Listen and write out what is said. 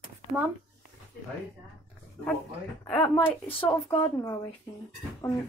Mum? Hey? The what, mate? My sort of garden railway thing. On.